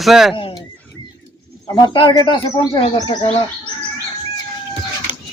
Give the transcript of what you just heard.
আছে। আমার টার্গেট আছে 50,000 টাকা।